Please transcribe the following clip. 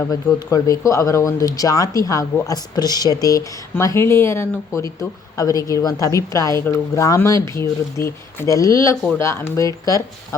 ಬಗ್ಗೆ ಓದ್ಕೊಳ್ಬೇಕು. ಅವರ ಒಂದು ಜಾತಿ ಹಾಗೂ ಅಸ್ಪೃಶ್ಯತೆ, ಮಹಿಳೆಯರನ್ನು ಕುರಿತು ಅವರಿಗಿರುವಂಥ ಅಭಿಪ್ರಾಯಗಳು, ಗ್ರಾಮಾಭಿವೃದ್ಧಿ, ಇದೆಲ್ಲ ಕೂಡ ಅಂಬೇಡ್ಕರ್.